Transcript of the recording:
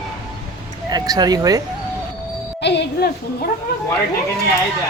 এক সারি হয়ে।